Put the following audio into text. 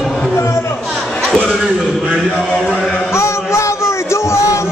What it is, man? Y'all all right out there? Armed robbery, do armed.